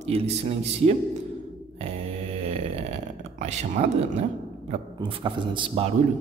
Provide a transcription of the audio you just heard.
E ele silencia a chamada, né? Pra não ficar fazendo esse barulho.